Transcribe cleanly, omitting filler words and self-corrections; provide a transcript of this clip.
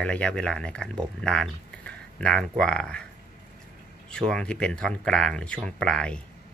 ระยะเวลาในการบ่มนานกว่า ช่วงที่เป็นท่อนกลางหรือช่วงปลาย